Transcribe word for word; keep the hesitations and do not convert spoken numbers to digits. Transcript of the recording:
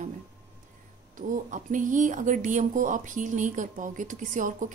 में। तो अपने ही अगर डीएम को आप हील नहीं कर पाओगे तो किसी और को।